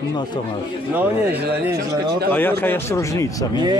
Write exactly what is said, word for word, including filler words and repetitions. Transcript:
No to masz. No nieźle, nieźle. No to A jaka jest różnica? Nie.